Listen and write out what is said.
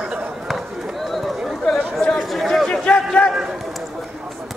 Çek çek çek çek.